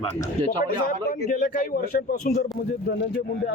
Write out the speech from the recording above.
याच्यामध्ये साहेब, पण गेल्या काही वर्षांपासून जर म्हणजे धनंजय मुंडे.